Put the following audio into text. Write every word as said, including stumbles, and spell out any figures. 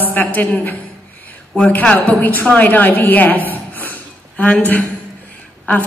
That didn't work out, but we tried I V F, and after